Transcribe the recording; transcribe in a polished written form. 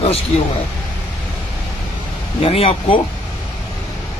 Crush किया हुआ है, यानी आपको।